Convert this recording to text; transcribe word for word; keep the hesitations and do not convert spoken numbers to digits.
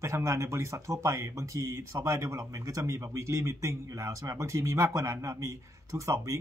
ไปทำงานในบริษัททั่วไปบางที software development ก็จะมีแบบ weekly meeting อยู่แล้วใช่ไหมบางทีมีมากกว่านั้นนะมีทุกสอง week.